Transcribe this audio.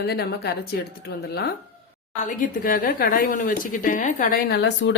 வந்து நம்ம கரைச்சி எடுத்துட்டு வந்துடலாம். தாளிக்கிறதுக்காக கடாய் ஒன்று வச்சுக்கிட்டேங்க. கடாய் நல்லா சூடாக.